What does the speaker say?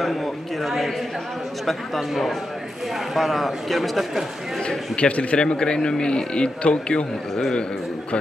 Og gera mig spenntan og bara gera mig sterkari. Þú kepptir í þremur greinum í Tókýó. Hvað